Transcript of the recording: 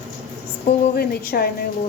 З половини чайної ложки.